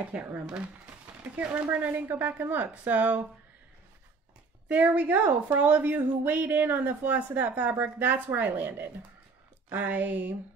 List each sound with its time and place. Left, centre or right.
0.1 s a woman's voice: centre
4.6 s a woman's voice: centre